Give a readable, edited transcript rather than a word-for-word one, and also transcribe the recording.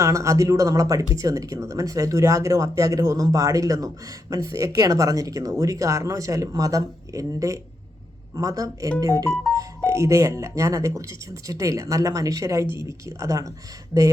അതിലൂടെ നമ്മളെ പഠിപ്പിച്ചു തന്നിരിക്കുന്നത്. മനസ്സിലായി? ദുരാഗ്രഹവും അത്യാഗ്രഹവും ഒന്നും പാടില്ലെന്നും ഒക്കെയാണ് പറഞ്ഞിരിക്കുന്നത്. ഒരു കാരണവശാലും മതം എന്റെ ഒരു ഇതേ അല്ല. ഞാൻ അതേക്കുറിച്ച് ചിന്തിച്ചിട്ടേ ഇല്ല. നല്ല മനുഷ്യരായി ജീവിക്കുക, അതാണ്.